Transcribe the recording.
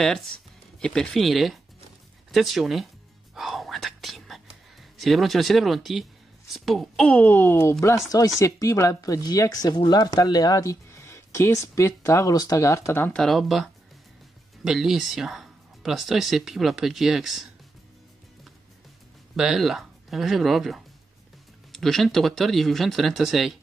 E per finire, attenzione, oh, una tag team. Siete pronti o non siete pronti? Oh, Blastoise e Piplup GX Full Art alleati. Che spettacolo sta carta, tanta roba. Bellissima. Blastoise e Piplup GX. Bella, mi piace proprio. 214, 236.